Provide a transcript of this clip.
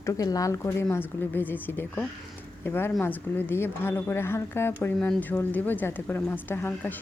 টুকে লাল করে মাছগুলো ভেজেছি দেখো। এবার মাছগুলো দিয়ে ভালো করে হালকা পরিমাণ ঝোল দিব, যাতে করে মাছটা হালকা।